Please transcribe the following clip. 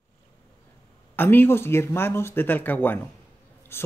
Amigos y hermanos de Talcahuano,